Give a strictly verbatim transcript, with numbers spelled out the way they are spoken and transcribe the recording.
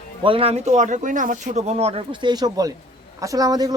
বলেন আমি তো অর্ডার করি না, আমার ছোটো বোন অর্ডার করছে, এইসব বলে। আসলে আমাদের এগুলো।